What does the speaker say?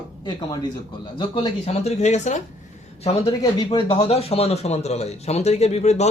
এ কমা D যোগ করলা, যোগ করলে কি সামান্তরিক হয়ে গেছে না? সামান্তরিকের বিপরীত বাহু দাও সমান ও সমান্তরাল হয়। সামান্তরিকের বিপরীত বাহু।